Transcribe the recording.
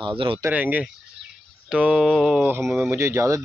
हाज़िर होते रहेंगे। तो हम मुझे इजाज़त।